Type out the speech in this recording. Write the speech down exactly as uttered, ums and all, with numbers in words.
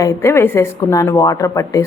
అయితే వేసేసుకున్నాను వాటర్ పట్టేసి.